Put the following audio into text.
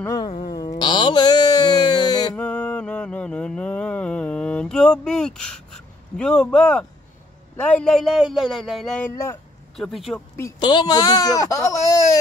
Ale. Jobi, Joba. Lai lai lai lai lai lai lai la. Chopi chopi. Toma, ale.